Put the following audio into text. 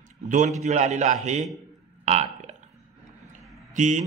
2 किती वेळा आलेला आहे? 8 वेळा. 3.